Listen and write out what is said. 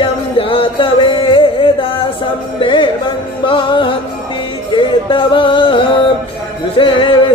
जातवेदासं देवं वहन्ति केतवः।